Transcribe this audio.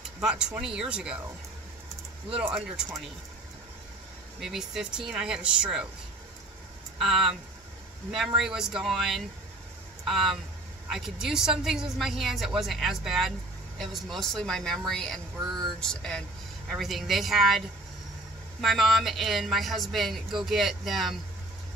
About 20 years ago, a little under 20, maybe 15, I had a stroke. Memory was gone. I could do some things with my hands. It wasn't as bad. It was mostly my memory and words and everything. They had my mom and my husband go get them.